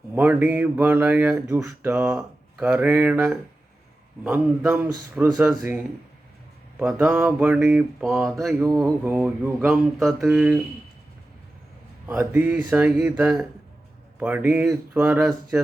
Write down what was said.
மணிவலயஜுஷ்டா கரேண மந்தம் ஸ்பிருசசி பதாவணி பாதயோகோ யுகம் தத். அதிசயித பணீஸ்வரஸ்ய.